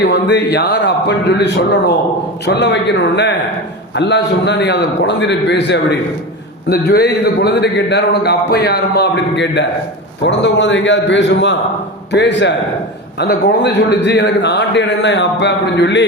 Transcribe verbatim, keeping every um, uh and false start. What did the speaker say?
வந்து யார் அப்பன்னு சொல்லி சொல்லணும், சொல்ல வைக்கணும்னு அல்லாஹ் சொன்னா நீ அந்த குழந்தைகிட்ட பேசு அப்படின்னு. அந்த ஜுரைஜ் இந்த குழந்தைகிட்ட கேட்டார், உனக்கு அப்பன் யாருமா அப்படின்னு கேட்டார். பிறந்த குழந்தை எங்கேயாவது பேசுமா? பேசாது. அந்த குழந்தை சொல்லிச்சு, எனக்கு ஆட்டு இடம் தான் என் அப்பன் அப்படின்னு சொல்லி.